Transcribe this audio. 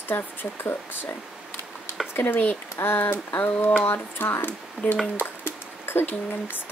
Stuff to cook, so it's gonna be a lot of time doing cooking.